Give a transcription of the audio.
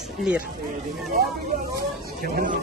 Лир.